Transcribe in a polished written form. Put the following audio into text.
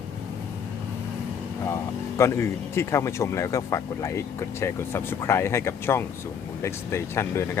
ก่อนอื่นที่เข้ามาชมแล้วก็ฝากกดไลค์ กดแชร์ กด Subscribe ให้กับช่องสวนมูลเล็กสเตชันด้วยนะครับ